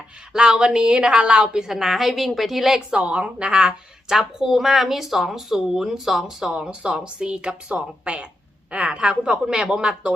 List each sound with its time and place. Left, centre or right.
0.3 s a woman's voice: centre
2.9 s a woman's voice: right